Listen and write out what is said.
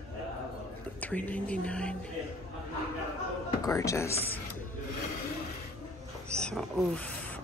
$3.99. Gorgeous. So, oof.